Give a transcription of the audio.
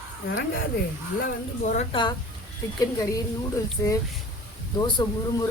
இறங்காது. நல்லா வந்து பரோட்டா, சிக்கன் கறி, நூடுல்ஸு, தோசை முறுமுறு.